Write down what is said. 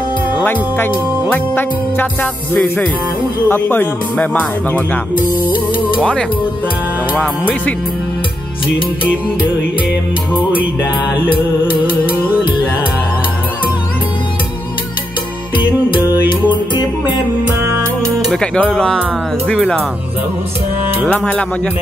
Lanh canh, lách tách, chát chát, xì xì, ấp ình, mềm mại và ngọt ngào. Quá đẹp. Dòng loa mỹ xịn. Duyên kiếp đời em thôi đã lỡ là tiếng đời muôn kiếp em mang. Bên cạnh đó là loa JBL 525 anh nhé.